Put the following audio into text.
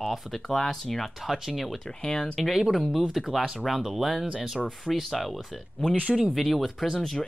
off of the glass and you're not touching it with your hands, and you're able to move the glass around the lens and sort of freestyle with it. When you're shooting video with prisms, you're